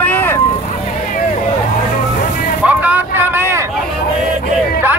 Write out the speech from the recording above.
ඔකාක්‍රමේ.